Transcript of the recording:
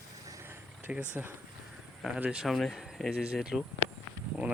ঠিক আছে। আর এর সামনে এই যে লোক।